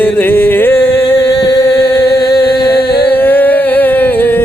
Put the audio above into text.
রে।